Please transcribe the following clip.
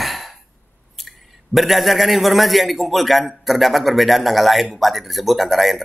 Berdasarkan informasi yang dikumpulkan, terdapat perbedaan tanggal lahir bupati tersebut antara yang